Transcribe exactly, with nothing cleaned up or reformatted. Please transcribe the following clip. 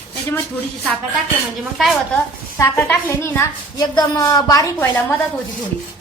त्याच्यामध्ये थोडीशी साखर टाकते, म्हणजे मग काय होतं, साखर टाकल्याने ना एकदम बारीक व्हायला मदत होती थोडी.